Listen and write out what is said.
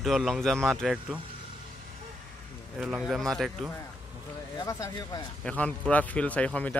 এইটো লং জাম্প মাৰা ট্ৰেকটো, এইটো লং জাম্প মাৰা ট্ৰেকটো। এখন পূৰা ফিল্ড 400 মিটাৰ।